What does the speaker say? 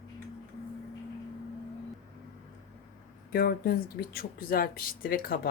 Gördüğünüz gibi çok güzel pişti ve kabardı.